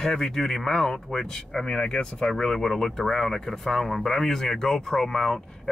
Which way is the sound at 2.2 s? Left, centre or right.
Centre.